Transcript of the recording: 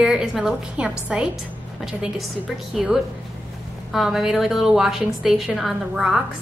Here is my little campsite, which I think is super cute. I made it like a little washing station on the rocks.